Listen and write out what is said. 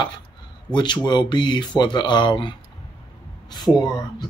Which will be for the